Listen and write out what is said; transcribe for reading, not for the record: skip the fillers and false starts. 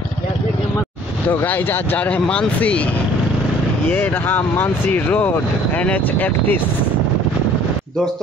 तो गाइस आज जा रहे हैं मानसी। ये रहा मानसी रोड NH 31। दोस्तों।